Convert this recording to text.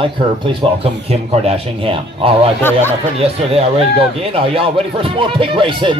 Like her, please welcome Kim Kardashian Ham. All right, there you are, my friend. Yes, sir, they are ready to go again. Are y'all ready for some more pig racing?